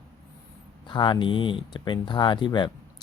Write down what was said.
ท่านี้จะเป็นท่าที่แบบ